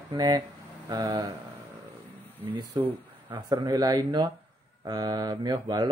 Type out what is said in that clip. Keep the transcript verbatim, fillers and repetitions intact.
නෑ. මිනිස්සු අසරණ වෙලා ඉන්නවා. මේවා බලලා.